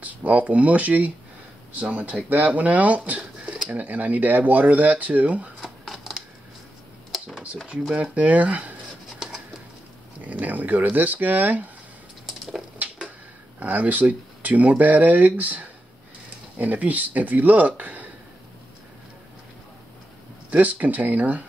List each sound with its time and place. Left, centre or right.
0.0 s speech: right
3.7 s speech: right
7.9 s speech: right
10.2 s speech: right
12.8 s a sound: right
13.6 s speech: right
20.4 s speech: right